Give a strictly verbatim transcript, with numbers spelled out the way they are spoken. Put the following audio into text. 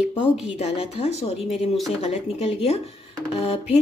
एक पाव घी डाला था, सॉरी मेरे मुंह से गलत निकल गया। आ, फिर।